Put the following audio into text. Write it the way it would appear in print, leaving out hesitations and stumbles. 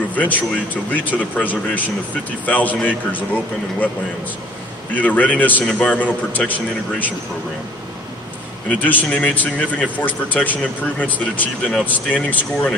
Eventually to lead to the preservation of 50,000 acres of open and wetlands via the Readiness and Environmental Protection Integration Program. In addition, they made significant force protection improvements that achieved an outstanding score on